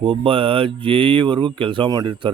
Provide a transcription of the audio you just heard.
ಒಬ್ಬ JE ವರೆಗೂ ಕೆಲಸ ಮಾಡಿರ್ತಾರೆ.